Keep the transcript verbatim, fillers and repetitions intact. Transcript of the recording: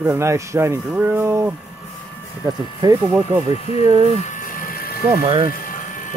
Got a nice shiny grill. I got some paperwork over here somewhere.